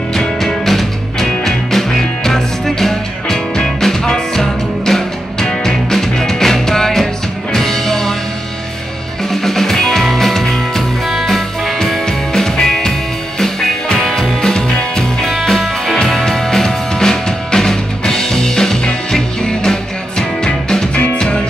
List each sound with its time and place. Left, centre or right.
0.4 s music: centre
9.3 s music: centre
12.1 s music: centre